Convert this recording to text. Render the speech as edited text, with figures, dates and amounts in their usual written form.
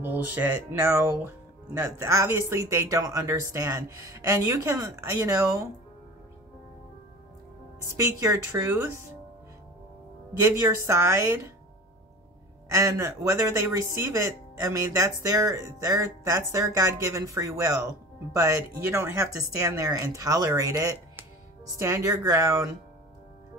Bullshit. No, no, obviously they don't understand. And you can, you know, speak your truth, give your side, and whether they receive it, I mean, that's their God-given free will. But you don't have to stand there and tolerate it. Stand your ground.